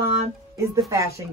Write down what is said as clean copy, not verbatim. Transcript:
Is the fashion.